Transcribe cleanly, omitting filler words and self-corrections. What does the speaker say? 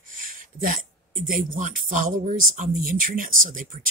that they want followers on the internet, so they pretend.